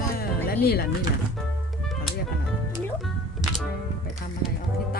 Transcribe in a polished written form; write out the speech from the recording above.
อแล้วนี่ล่ะนี่ล่ะเขาเรียกอะไร ไม่รู้ ไปทำอะไรเอาที่